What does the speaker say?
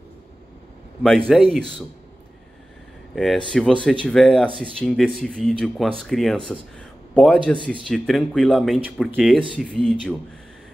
Mas é isso. Se você estiver assistindo esse vídeo com as crianças, pode assistir tranquilamente, porque esse vídeo